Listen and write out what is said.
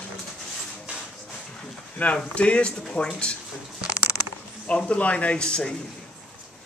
Now D is the point on the line AC.